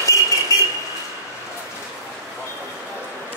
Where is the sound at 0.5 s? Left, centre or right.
Left.